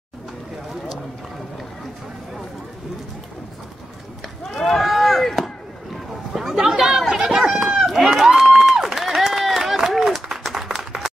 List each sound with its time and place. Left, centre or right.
4.6 s chop: centre
6.3 s chatter: centre
7.8 s crowd: centre
8.7 s a sound: centre